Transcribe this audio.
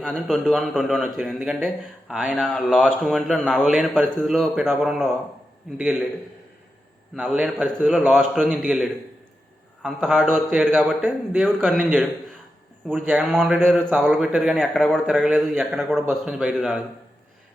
అందుకే 21 21 వచ్చారు. ఎందుకంటే ఆయన లాస్ట్ మూమెంట్లో నడవలేని పరిస్థితిలో పిఠాపురంలో ఇంటికి వెళ్ళాడు. నడవలేని పరిస్థితిలో లాస్ట్ రోజు ఇంటికి వెళ్ళాడు. అంత హార్డ్ వర్క్ చేయడు కాబట్టి దేవుడు కరుణించాడు. ఇప్పుడు జగన్మోహన్ రెడ్డి గారు సభలు పెట్టారు కానీ ఎక్కడ కూడా తిరగలేదు, ఎక్కడ కూడా బస్సు నుంచి బయటకు రాలేదు.